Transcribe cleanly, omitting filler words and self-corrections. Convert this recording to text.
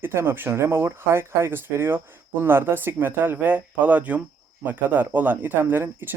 Item Option Remover High Highest veriyor. Bunlar da Sigmetal ve Palladium'a kadar olan itemlerin için.